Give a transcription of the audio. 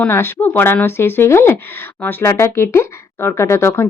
আসবো, পড়ানো শেষ হয়ে গেলে মশলাটা কেটে তড়কাটা তখন।